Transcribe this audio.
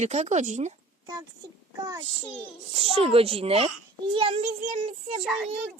Kilka godzin? Tak, 3 godziny. Ja myślę sobie.